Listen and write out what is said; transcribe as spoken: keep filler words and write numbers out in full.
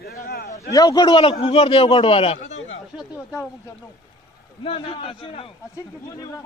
یو ګډ والا کوګر دی، یو ګډ والا. نه نه.